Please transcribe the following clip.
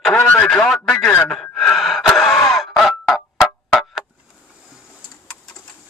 Tour de Jaunt begin.